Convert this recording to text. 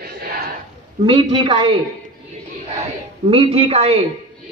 मी ठीक आहे. मी ठीक आहे.